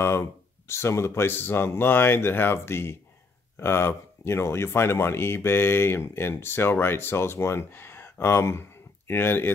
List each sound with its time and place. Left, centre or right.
0.0 s speech: left